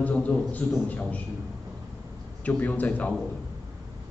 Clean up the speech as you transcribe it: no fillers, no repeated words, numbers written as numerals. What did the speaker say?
钟之后自动消失，就不用再找我了。